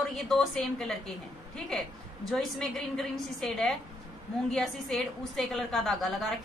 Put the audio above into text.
और ये दो सेम कलर के हैं, ठीक है। जो इसमें ग्रीन ग्रीन सी शेड है, मूंगिया सी शेड, उससे कलर का धागा लगा रखा।